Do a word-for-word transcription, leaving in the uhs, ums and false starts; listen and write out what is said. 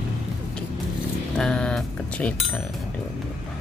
Kita kecilkan dulu.